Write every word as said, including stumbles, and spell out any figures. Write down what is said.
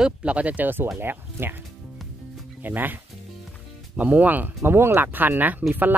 ปึ๊บเราก็จะเจอสวนแล้วเนี่ย เห็นไหม มะม่วงมะม่วงหลักพันนะมีฝรั่ง